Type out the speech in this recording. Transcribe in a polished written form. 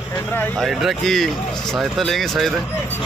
Hydra की सहायता लेंगे शायद।